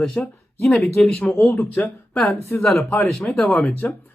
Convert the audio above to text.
Yine bir gelişme oldukça ben sizlerle paylaşmaya devam edeceğim.